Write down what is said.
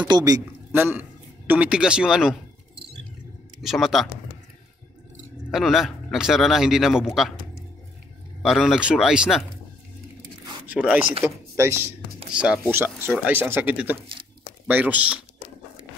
Tubig, tumitigas yung ano sa mata. Ano na, nagsara na, hindi na mabuka. Parang nag-sore eyes na. Sore eyes ito, guys, sa pusa. Sore eyes ang sakit ito. Virus.